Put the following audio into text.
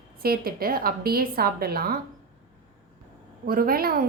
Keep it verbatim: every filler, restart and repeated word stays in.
சேர்த்துட்டு அப்படியே சாப்பிடலாம். ஒருவேளை.